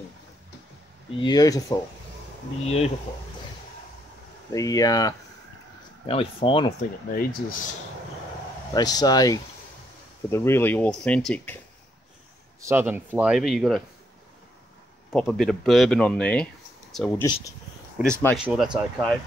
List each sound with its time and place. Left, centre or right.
1.2 s speech: centre
2.6 s speech: left
4.5 s speech: centre
7.2 s speech: left
8.7 s speech: centre
12.6 s speech: centre
15.1 s speech: centre
17.9 s speech: centre